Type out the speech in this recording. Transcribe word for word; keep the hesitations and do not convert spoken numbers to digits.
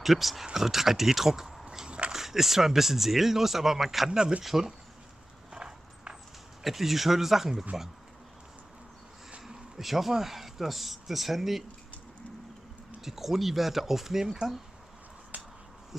Clips. Also drei D-Druck ist zwar ein bisschen seelenlos, aber man kann damit schon etliche schöne Sachen mitmachen. Ich hoffe, dass das Handy die Chrony-Werte aufnehmen kann.